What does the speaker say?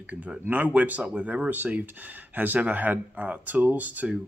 Convert. No website we've ever received has ever had tools to